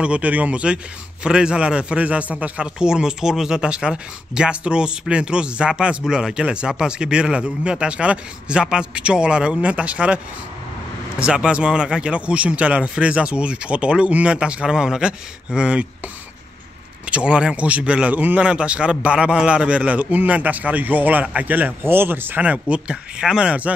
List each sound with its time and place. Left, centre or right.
0.0 s a man's voice: right
2.6 s speech: centre
9.6 s a man's voice: right
11.5 s speech: right
14.7 s speech: centre
17.0 s speech: right
17.6 s a man's voice: right
18.1 s a man's voice: right
18.4 s a man's voice: right
21.8 s speech: right
22.4 s speech: right